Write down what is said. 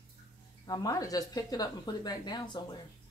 I might have just picked it up and put it back down somewhere.